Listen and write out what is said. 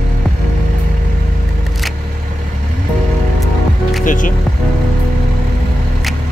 Seçin.